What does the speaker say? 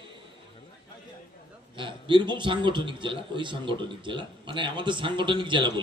হ্যাঁ, বীরভূম সাংগঠনিক জেলা, ওই সাংগঠনিক জেলা মানে আমাদের সাংগঠনিক জেলা বলি।